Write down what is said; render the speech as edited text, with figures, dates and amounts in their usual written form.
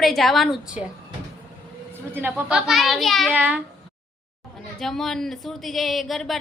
આપણે જવાનું જ છે. શ્રુતિના પપ્પા પણ આવી ગયા અને જમન સુરતી જાય ગરબા.